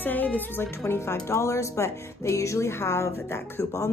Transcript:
This was like $25, but they usually have that coupon.